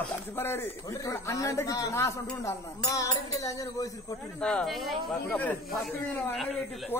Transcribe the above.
అన్నంటే నా సొంత ఉండాలి. మా అడవికి లంజన కోసి కొట్టు. ఫస్ట్.